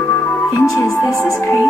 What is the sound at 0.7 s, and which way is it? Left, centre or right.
Music, left.